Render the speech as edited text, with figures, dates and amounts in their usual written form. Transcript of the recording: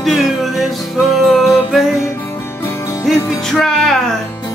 Do this, oh babe, if you try.